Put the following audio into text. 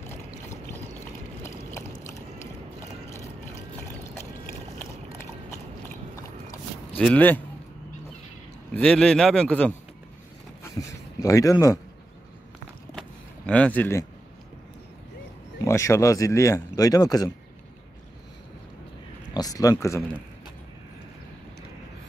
Zilli. Zilli ne yapıyorsun kızım? Doydun mu? He Zilli. Maşallah Zilli'ye. Doydu mu kızım? Aslan kızım benim.